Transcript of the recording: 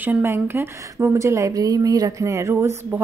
Bank है वो मुझे लाइब्रेरी में ही रखने हैं। रोज़ बहुत।